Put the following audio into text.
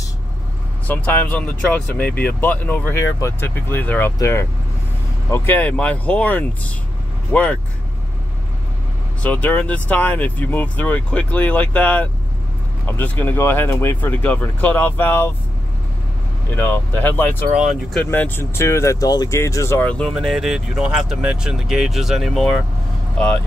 Sometimes on the trucks, there may be a button over here, but typically they're up there. Okay, my horns work. So during this time, if you move through it quickly like that, I'm just gonna go ahead and wait for the governor cutoff valve. You know, the headlights are on. You could mention too that all the gauges are illuminated. You don't have to mention the gauges anymore.